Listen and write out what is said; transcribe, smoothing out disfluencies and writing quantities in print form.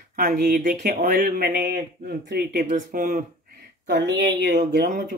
हाँ जी, देखिए ऑयल मैंने 3 टेबलस्पून कर लिया, ये गर्म हो चुका।